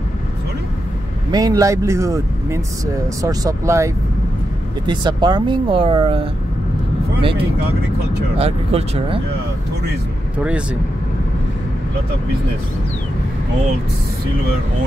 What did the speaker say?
Sorry? Main livelihood means source of life. It is a farming or Farming, making agriculture. Agriculture, huh? Yeah, tourism. Tourism. Lot of business. Gold, silver, oil.